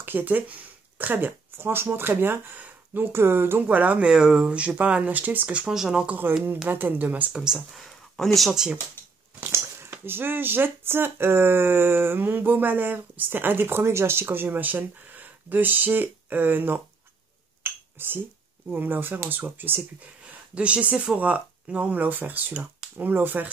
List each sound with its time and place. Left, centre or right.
0.0 s speech: right
4.1 s speech: centre
4.5 s speech: right
5.7 s speech: centre
6.0 s speech: right
7.5 s speech: centre
9.5 s speech: right
14.2 s speech: right
17.9 s speech: right
20.5 s speech: centre